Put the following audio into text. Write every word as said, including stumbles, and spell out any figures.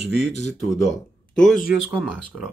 Vídeos e tudo, ó. Dois dias com a máscara, ó.